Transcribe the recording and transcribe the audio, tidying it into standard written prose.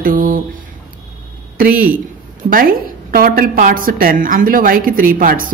To 3 by total parts 10, అందులో వైకి 3 parts.